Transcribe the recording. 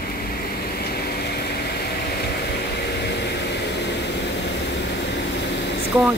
It's going